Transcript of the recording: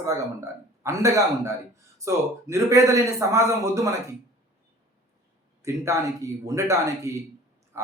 ఉండాలి, అండగా ఉండాలి. సో నిరుపేద లేని సమాజం వద్దు మనకి. తినటానికి, ఉండటానికి.